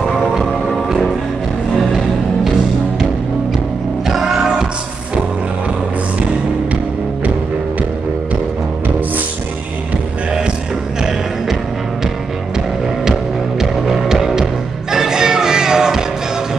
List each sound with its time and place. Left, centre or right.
0.8 s music: centre
4.1 s music: centre
11.0 s music: centre
13.6 s music: centre